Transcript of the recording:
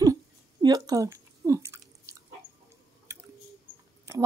เยอะเกิน